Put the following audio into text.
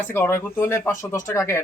থেকে অর্ডার করতে হলে 510 টাকা আগে।